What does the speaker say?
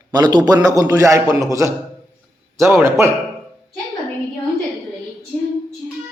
मला तू पण नको आणि तुझी आई पण नको. जा जा बाबड्या, पळ. चल बाबी, मी घेऊन जाते तुला. चल चल.